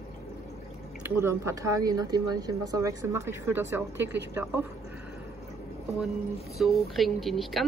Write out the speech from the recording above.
Oder ein paar Tage, je nachdem, wann ich den Wasserwechsel mache. Ich fülle das ja auch täglich wieder auf. Und so kriegen die nicht ganz